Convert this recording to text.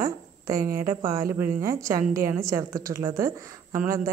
തേങ്ങയുടെ പാല് പിഴിഞ്ഞ ചണ്ടിയാണ് ചേർത്തിട്ടുള്ളത്. നമ്മളെന്താ